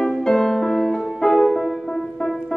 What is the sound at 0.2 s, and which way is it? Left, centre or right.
Music, centre.